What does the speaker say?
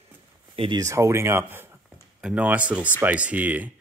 It is holding up a nice little space here.